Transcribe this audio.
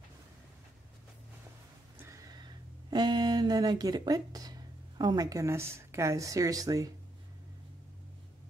And then I get it wet. Oh my goodness, guys, seriously.